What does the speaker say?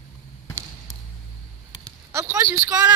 Of course you score.